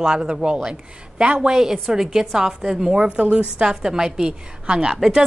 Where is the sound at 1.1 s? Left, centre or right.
Right.